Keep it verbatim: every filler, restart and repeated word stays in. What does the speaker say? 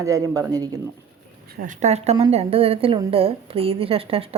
ആചാര്യൻ പറഞ്ഞിരിക്കുന്നു. ഷഷ്ടാഷ്ടമം രണ്ട് തരത്തിലുണ്ട്. പ്രീതി ഷഷ്ടാഷ്ടമം.